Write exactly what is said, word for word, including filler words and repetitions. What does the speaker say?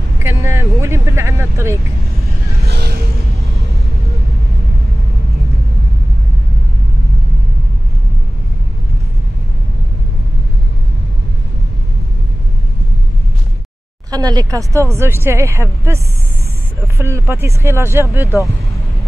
كان هو اللي مبلع عنا الطريق. دخلنا Les Castors، الزوج تاعي حبس في ال pâtisserie La Gerbe d'Or.